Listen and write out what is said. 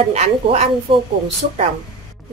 Hình ảnh của anh vô cùng xúc động.